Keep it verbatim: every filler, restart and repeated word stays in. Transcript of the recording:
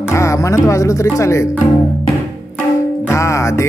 धा म्हणत वाजलं तरी चालेल. धा.